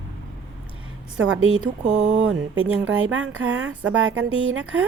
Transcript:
สวัสดีทุกคนเป็นอย่างไรบ้างคะ สบายกันดีนะคะ